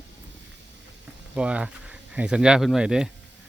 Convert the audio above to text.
เพราะว่าให้สัญญาเพิ่นไว้เด้